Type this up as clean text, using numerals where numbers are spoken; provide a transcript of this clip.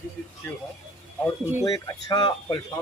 हो और उनको एक अच्छा प्लेटफॉर्म।